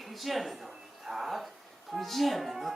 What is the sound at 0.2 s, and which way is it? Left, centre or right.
Speech, centre.